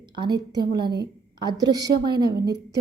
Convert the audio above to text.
అనిత్యములని, అదృశ్యమైనవి నిత్య.